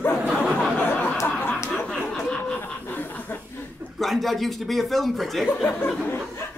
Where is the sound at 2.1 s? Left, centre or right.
Centre.